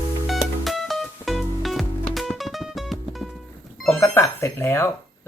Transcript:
ผมก็ตัดเสร็จแล้ว